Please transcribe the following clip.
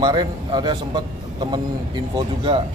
Kemarin ada sempat temen info juga.